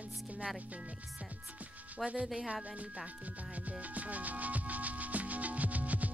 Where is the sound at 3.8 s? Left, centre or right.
Right.